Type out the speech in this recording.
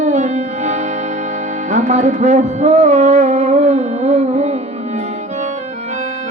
আমার বোন।